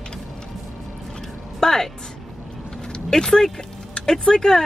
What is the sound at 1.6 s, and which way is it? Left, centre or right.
Speech, centre.